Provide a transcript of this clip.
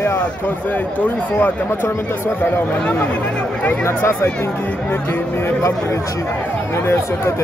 Yeah, because going forward ama-tournament esiwadlalayo maningi. Because nakusasa I think kune-game ye-Palm Ridge kumele soqeda.